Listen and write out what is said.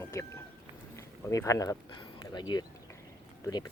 เก็บ บ่มีพันนะครับ แล้วก็ยืด ตัวนี้